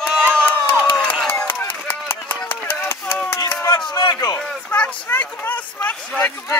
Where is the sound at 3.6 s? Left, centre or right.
Left.